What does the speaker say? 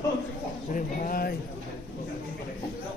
আরে ভাই।